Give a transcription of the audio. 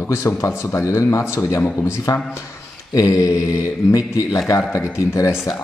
Questo è un falso taglio del mazzo, vediamo come si fa. Metti la carta che ti interessa.